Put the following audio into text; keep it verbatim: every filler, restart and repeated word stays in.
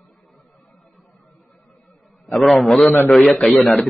அப்புறம் முதுகு நண்டு வழியா கையை நடத்தி.